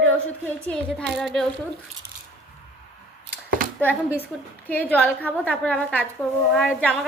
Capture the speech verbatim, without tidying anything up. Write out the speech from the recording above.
ওষুধ খেয়েছি, এই যে থাইরয়েডের ওষুধ। তো এখন বিস্কুট খেয়ে জল খাবো, তারপর আবার কাজ করবো। আর জামা।